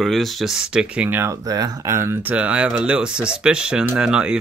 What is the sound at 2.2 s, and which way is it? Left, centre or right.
Speech, right.